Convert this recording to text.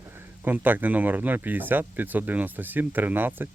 Контактний номер 050 597 13.